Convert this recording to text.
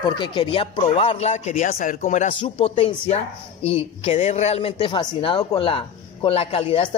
Porque quería probarla, quería saber cómo era su potencia y quedé realmente fascinado con la calidad.